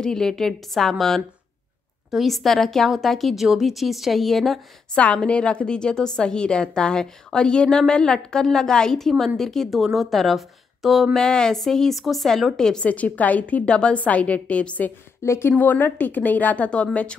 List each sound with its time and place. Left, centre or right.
0.0 s a woman's voice: centre
4.9 s a woman's voice: left; by 11.1 s centre
11.1 s a woman's voice: centre
12.8 s a woman's voice: left
15.2 s speech: left
15.5 s a woman's voice: left